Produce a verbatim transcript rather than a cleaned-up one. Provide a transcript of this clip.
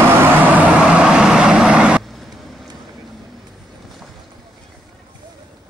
(no speech)